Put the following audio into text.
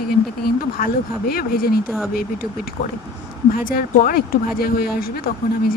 চিকেনটাকে কিন্তু ভালোভাবে ভেজে নিতে হবে এপিট ওপিট করে। ভাজার পর একটু ভাজা হয়ে আসবে, তখন আমি যে